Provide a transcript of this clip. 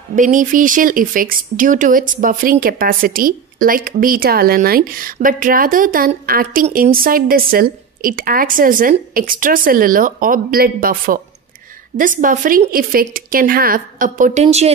Beneficial effects due to its buffering capacity like beta-alanine, but rather than acting inside the cell, it acts as an extracellular or blood buffer. This buffering effect can have a potential